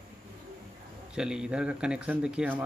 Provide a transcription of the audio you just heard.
चलिए इधर का कनेक्शन देखिए हम।